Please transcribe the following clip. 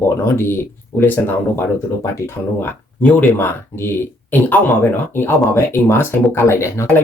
ပေါ့နော်။ ဒီဦးလေးစံတောင်တို့ဘာတို့ သူတို့ပါတီထောင်တော့က မြို့တွေမှာ ဒီအိမ်အောက်မှာပဲနော်၊ အိမ်အောက်မှာပဲ အိမ်မှာ ဆိုင်းဘုတ်ကပ်လိုက်တယ်နော်။ ကပ်လိုက်။